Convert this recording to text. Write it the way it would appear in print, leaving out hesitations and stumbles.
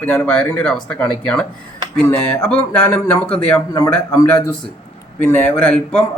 ഞാൻ വയറിൻ്റെ ഒരു അവസ്ഥ കാണിക്കുകയാണ്. പിന്നെ അപ്പം നമുക്ക് എന്ത് ചെയ്യാം, നമ്മുടെ അംല ജ്യൂസ് പിന്നെ ഒരല്പം.